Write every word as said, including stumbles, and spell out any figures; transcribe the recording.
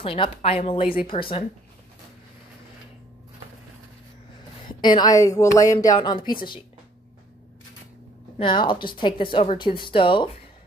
Clean up. I am a lazy person. And I will lay them down on the pizza sheet. Now I'll just take this over to the stove.